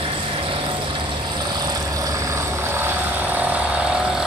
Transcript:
(no speech)